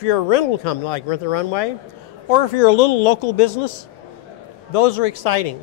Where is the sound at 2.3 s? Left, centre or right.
Left.